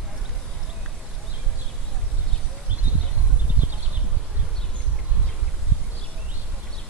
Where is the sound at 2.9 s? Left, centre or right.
Right.